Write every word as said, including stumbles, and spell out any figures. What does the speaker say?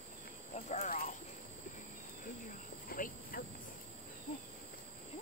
Good girl. Good girl. Wait, out.